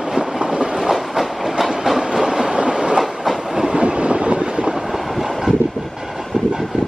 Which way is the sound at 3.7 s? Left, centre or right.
Right.